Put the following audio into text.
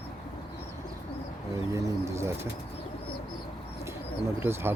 Yeni indi zaten. Ona biraz.